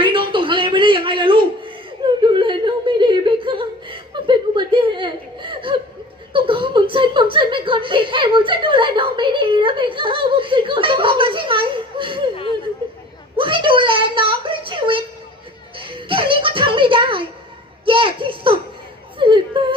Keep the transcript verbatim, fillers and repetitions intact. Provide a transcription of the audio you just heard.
ให้น้องตกทะเลไปได้ยังไงล่ะลูก เราดูแลน้องไม่ดีไหมคะ มันเป็นอุบัติเหตุ ต้องโทษหม่อมฉันหม่อมฉันเป็นคนผิดเองหม่อมฉันดูแลน้องไม่ดีนะไหมคะหม่อมฉันขอโทษ ไม่บอกแล้วใช่ไหม ว่าให้ดูแลน้องด้วยชีวิต แค่นี้ก็ทำไม่ได้ แย่ที่สุด เสด็จแม่